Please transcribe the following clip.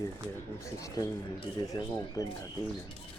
এরকম সিস্টেম নেই, বিদেশে এরকম ওপেন থাকেই না।